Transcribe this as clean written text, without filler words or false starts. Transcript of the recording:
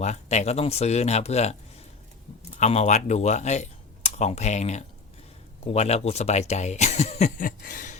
วะแต่ก็ต้องซื้อนะครับ เพื่อ เอามาวัดดูว่าเอ้ยของแพงเนี่ย กูวัดแล้วกูสบายใจ